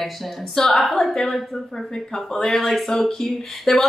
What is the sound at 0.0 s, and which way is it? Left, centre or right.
A woman's voice, centre.